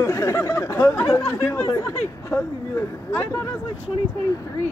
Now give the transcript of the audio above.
I was gonna be like, I thought it was like 2023.